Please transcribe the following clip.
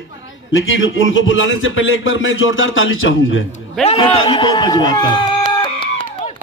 लेकिन उनको बुलाने से पहले एक बार मैं जोरदार ताली चाहूंगा। मैं ताली बहुत बजवाता हूं।